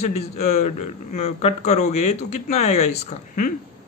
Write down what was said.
से कट करोगे तो कितना आएगा इसका?